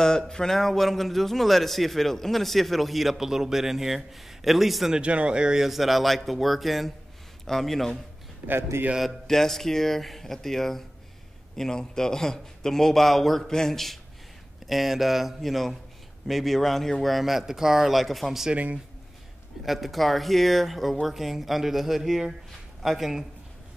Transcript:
For now, what I'm going to do is I'm going to let it see if it'll, I'm going to see if it'll heat up a little bit in here, at least in the general areas that I like to work in. You know, at the desk here, at the, you know, the mobile workbench, and you know, maybe around here where I'm at the car, like if I'm sitting at the car here or working under the hood here, I can